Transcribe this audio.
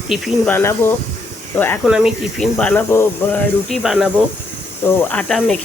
Tiffin বানাবো। তো এখন আমি টিফিন বানাবো, রুটি বানাবো। তো আটা মেখে।